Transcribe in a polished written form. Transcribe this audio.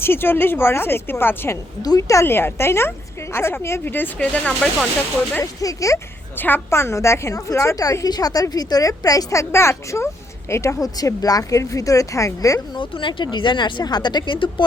46 body দেখতে পাচ্ছেন, দুইটা লেয়ার, তাই না? আচ্ছা, নিয়ে ভিডিও স্ক্রিনে নাম্বার কন্ট্যাক্ট করবেন। থেকে 56 দেখেন ফ্লাওয়ার টার্কি হাতার ভিতরে, প্রাইস থাকবে 800। এটা হচ্ছে ব্ল্যাকের ভিতরে থাকবে, নতুন একটা ডিজাইন আসছে, হাতাটা কিন্তু।